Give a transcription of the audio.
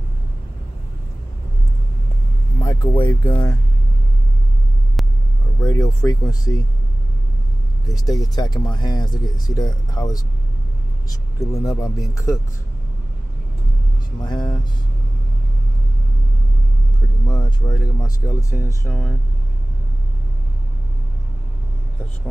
Microwave gun, a radio frequency. They stay attacking my hands. Look at, see that, how it's scribbling up. I'm being cooked. See my hands? Pretty much, right? Look at my skeleton showing. That's what's going